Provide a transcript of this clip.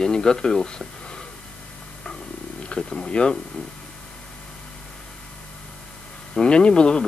Я не готовился к этому. У меня не было выбора.